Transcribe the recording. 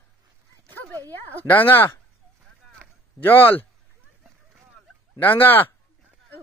ডাঙ্গা, জল, ডাঙ্গা।